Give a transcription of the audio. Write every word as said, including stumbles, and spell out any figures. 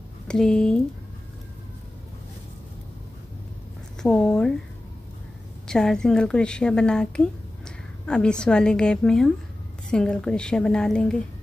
Three, four, चार single crochet बना के अब इस वाले गैप में हम सिंगल क्रोशिया बना लेंगे।